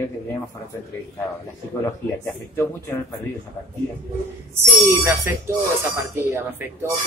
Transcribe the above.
Que tenemos con otro entrevistado. La psicología, ¿te afectó mucho haber perdido esa partida? Sí, me afectó esa partida, me afectó.